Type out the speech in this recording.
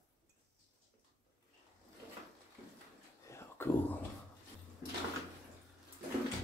Yeah, cool.